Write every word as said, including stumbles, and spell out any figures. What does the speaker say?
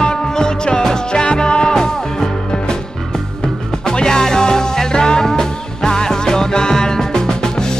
Muchos chavos apoyaron el rock nacional.